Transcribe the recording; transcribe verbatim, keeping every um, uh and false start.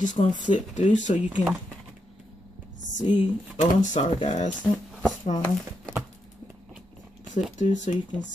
Just gonna flip through so you can see. Oh, I'm sorry, guys. That's wrong. Flip through so you can